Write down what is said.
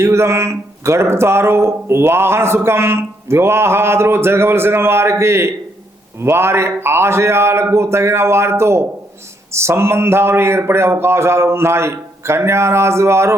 జీవితం గడుపుతారు. వాహన సుఖం, వివాహాదులు జరగవలసిన వారికి వారి ఆశయాలకు తగిన వారితో సంబంధాలు ఏర్పడే అవకాశాలు ఉన్నాయి. కన్యారాశి వారు.